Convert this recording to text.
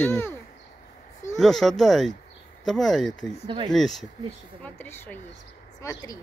Леша, отдай. Давай этой Давай. Лесе. Леся, давай. Смотри, что есть. Смотри.